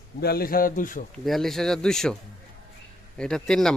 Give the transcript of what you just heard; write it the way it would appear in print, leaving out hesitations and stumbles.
42,200। 42,200। এটা 3 নাম্বার।